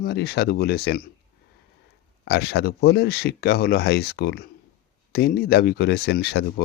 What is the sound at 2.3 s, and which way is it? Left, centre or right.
Speech, left.